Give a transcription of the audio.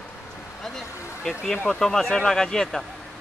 ¿Qué tiempo toma hacer la galleta?